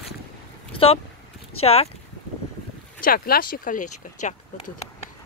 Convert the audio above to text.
Стоп. Чак. Чак, lasci колечко. Чак, вот тут.